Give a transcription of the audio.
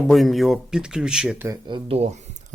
Пробуємо його підключити до